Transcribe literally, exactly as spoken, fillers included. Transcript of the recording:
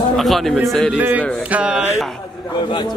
I can't even say these lyrics. Uh,